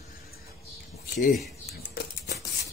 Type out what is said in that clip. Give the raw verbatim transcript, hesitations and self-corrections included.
โอเค